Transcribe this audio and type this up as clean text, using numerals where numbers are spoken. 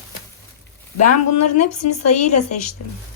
Ben bunların hepsini sayıyla seçtim.